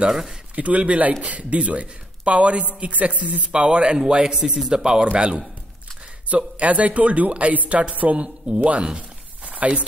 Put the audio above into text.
It will be like this way. Power is x-axis is power and y-axis is the power value. So as I told you, I start from 1.